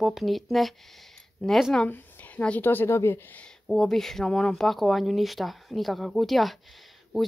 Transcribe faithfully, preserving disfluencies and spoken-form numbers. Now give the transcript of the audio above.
Pop Nitne, ne znam. Znači, to se dobije u običnom onom pakovanju, ništa, nikakva kutija.